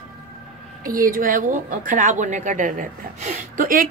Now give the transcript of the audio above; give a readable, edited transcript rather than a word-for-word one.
ये जो है वो ख़राब होने का डर रहता है। तो एक।